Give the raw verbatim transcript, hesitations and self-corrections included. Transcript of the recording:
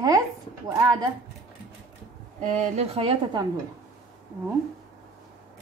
جهاز وقاعدة آه للخياطه تعمله لها اهو.